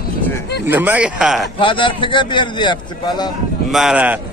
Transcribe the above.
Nimaga? Подарка ga ber deyapti bolam. Mana.